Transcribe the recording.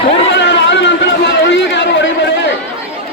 3 4 ನಂತರ.